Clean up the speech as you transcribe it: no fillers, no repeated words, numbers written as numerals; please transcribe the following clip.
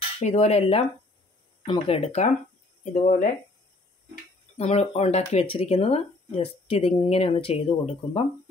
അപ്പോൾ ഇതുപോലെ എല്ലാം നമുക്ക് എടുക്കാം. ഇതുപോലെ നമ്മൾ ഉണ്ടാക്കി വെച്ചിരിക്കുന്നത് ജസ്റ്റ് ഇതിങ്ങനെ ഒന്ന് ചെയ്ത് കൊടുക്കുമ്പം.